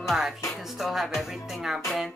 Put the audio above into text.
Life. You can still have everything I've been.